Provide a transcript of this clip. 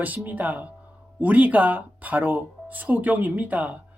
것입니다. 우리가 바로 소경입니다.